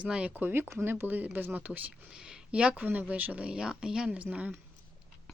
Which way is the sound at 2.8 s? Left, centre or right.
Right.